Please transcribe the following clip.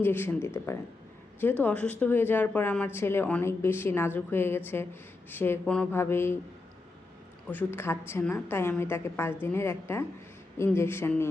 Injection দিতে পারেন। যেহেতু অসুস্থ হয়ে যাওয়ার পর আমার ছেলে অনেক বেশি নাজুক হয়ে গেছে, সে কোনোভাবেই ওষুধ খাচ্ছে না, তাই আমি তাকে 5 দিনের একটা ইঞ্জেকশন নিয়ে।